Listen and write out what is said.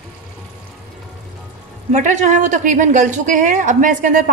मटर जो है वो तकरीबन गल चुके हैं। अब मैं इसके अंदर